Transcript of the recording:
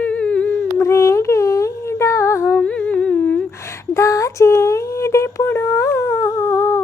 రేగే దాహం దాచేదెప్పుడో.